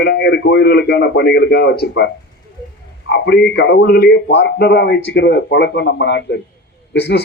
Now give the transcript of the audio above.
விநாயகர் கோயில்களுக்கான பணிகளுக்காக வச்சிருப்பார். அப்படி கடவுள்களையே பார்ட்னரா வச்சுக்கிற பழக்கம் நம்ம நாட்டில் இருக்கு. பிசினஸ்.